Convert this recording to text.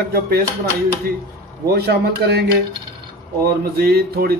जो पेस्ट बनाई हुई थी वो शामिल करेंगे और मज़ीद थोड़ी।